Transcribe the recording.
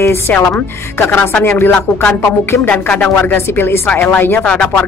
B'Tselem, kekerasan yang dilakukan pemukim dan kadang warga sipil Israel lainnya terhadap warga